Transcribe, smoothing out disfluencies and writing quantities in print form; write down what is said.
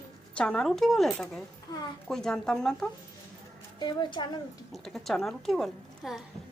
চানা রুটি বলে এটাকে? হ্যাঁ। কই জানতাম না তো। এবার চানা রুটি। এটাকে চানা রুটি বলে? হ্যাঁ।